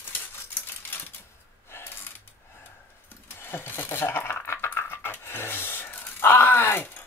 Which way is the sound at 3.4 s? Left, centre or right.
Left.